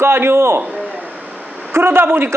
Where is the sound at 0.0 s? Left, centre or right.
Right.